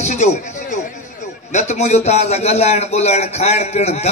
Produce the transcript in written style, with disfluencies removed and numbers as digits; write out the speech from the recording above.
ڏسجو، نه ته منهنجو توهان سان ڳالهائڻ ٻولهائڻ کائڻ پيئڻ.